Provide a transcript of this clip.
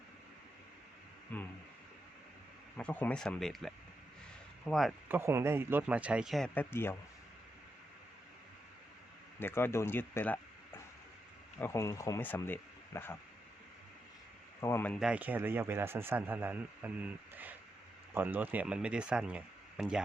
มันก็คงไม่สำเร็จแหละ เพราะว่าก็คงได้รถมาใช้แค่แป๊บเดียว เดี๋ยวก็โดนยึดไปละ ก็คงไม่สำเร็จนะครับ เพราะว่ามันได้แค่ระยะเวลาสั้นๆเท่านั้น มัน ผ่อนรถเนี่ยมันไม่ได้สั้นไง มันยาว